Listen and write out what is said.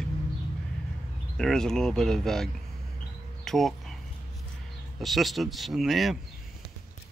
There is a little bit of torque assistance in there.